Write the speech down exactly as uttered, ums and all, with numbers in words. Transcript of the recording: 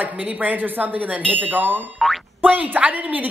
Like Mini Brands or something and then hit the gong? Wait, I didn't mean to